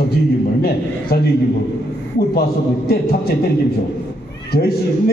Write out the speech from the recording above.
དུས་ཡིན་པར་མེ། ས་དུས་ཡིན་པར་ཨུད་པ་སོགས་ཀྱི་གཏེར་ཐམས་ཅད་གཏེར་གྱིམ་ཤོ། དེ་བཞིན།